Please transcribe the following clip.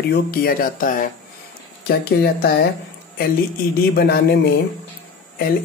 प्रयोग किया जाता है। क्या किया जाता है? एलईडी बनाने में।